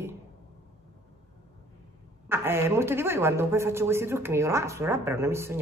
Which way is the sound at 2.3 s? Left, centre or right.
Centre.